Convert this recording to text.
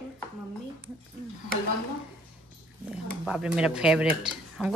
Mummy. बाप रे, मेरा फेवरेट। हमको।